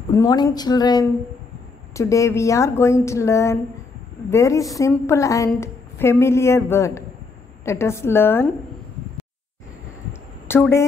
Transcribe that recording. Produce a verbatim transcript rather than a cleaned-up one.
Good morning, children. Today we are going to learn very simple and familiar word. Let us learn. Today.